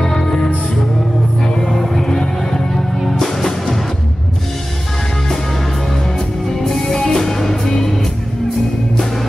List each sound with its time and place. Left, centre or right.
0.0 s music: centre
6.1 s music: centre